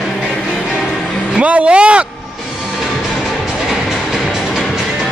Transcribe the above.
Come on, walk!